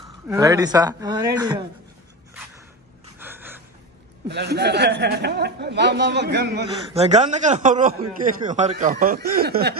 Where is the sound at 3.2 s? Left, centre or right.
Centre.